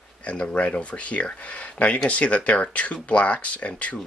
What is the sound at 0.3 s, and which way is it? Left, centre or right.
Speech, left.